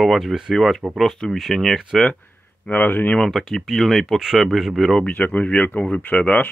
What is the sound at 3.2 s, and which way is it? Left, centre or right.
Speech, centre.